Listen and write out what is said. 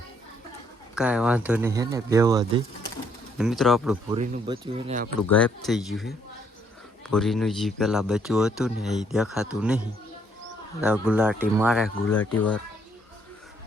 કાંઈ વાંધો નહીં હે ને, બેવા દે. ને મિત્રો, આપણું ભૂરીનું બચ્ચું છે ને આપણું ગાયબ થઈ ગયું છે. ભૂરીનું જે પેલા બચ્ચું હતું ને એ દેખાતું નહીં. ગુલાટી મારે, ગુલાટી વાર.